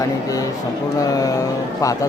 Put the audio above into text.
आणि ते संपूर्ण पाहतात.